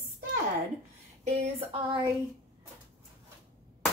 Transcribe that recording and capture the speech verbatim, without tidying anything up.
Instead is I